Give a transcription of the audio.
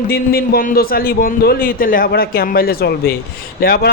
দিন দিন বন্ধ চালি বন্ধ হলি তে লেখাপড়া ক্যাম্বাইলে চলবে? লেখাপড়া।